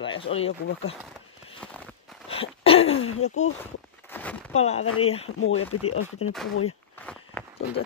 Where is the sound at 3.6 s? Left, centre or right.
Centre.